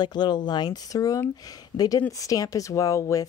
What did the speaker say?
Like little lines through them. They didn't stamp as well with